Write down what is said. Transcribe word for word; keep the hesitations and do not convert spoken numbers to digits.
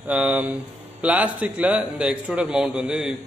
பிளாஸ்டிக்கில் இந்த extruder mount வந்து.